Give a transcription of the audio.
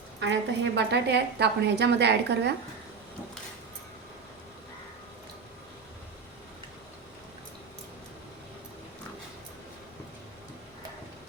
आणि आता हे बटाटे आहेत, तर आपण ह्याच्यामध्ये ॲड करूया.